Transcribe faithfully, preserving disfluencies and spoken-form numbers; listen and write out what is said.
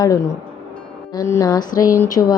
నన్నాశ్రయించు.